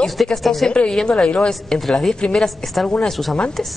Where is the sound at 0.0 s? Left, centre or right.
Centre.